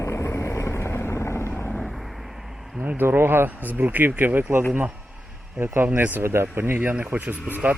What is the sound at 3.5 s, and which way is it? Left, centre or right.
Speech, right.